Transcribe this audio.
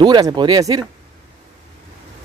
Dura, se podría decir.